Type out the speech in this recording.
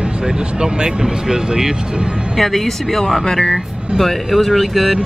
They just don't make them as good as they used to. Yeah, they used to be a lot better, but it was really good.